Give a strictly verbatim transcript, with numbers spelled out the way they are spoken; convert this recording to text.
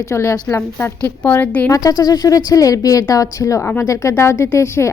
চলে আসলাম। তার ঠিক পরের দিন আমার চাচা শ্বশুরের ছেলের বিয়ের দাওয়াত ছিল। আমাদেরকে দাওয়াত দিতে এসে।